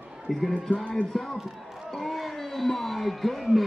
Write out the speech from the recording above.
He's going to try himself. Oh my goodness.